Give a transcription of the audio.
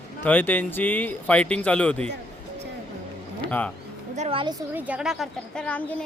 थंय त्यांची फायटिंग चालू होती. हां. उधर वाली सुग्रीव झगड़ा करता रहता, राम जी ने.